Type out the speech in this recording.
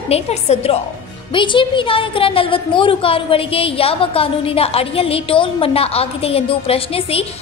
ನಡೆಸಿದ್ರು. ಬಿಜೆಪಿ ನಾಯಕರ 43 ಕಾರುಗಳಿಗೆ ಯಾವ ಕಾನೂನಿನ ಅಡಿಯಲ್ಲಿ ಟೋಲ್ ಮನ್ನಾ ಆಗಿದೆ ಎಂದು ಪ್ರಶ್ನಿಸಿ.